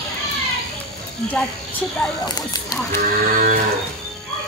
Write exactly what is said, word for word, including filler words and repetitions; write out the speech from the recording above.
যাচ্ছে তাই অবস্থা।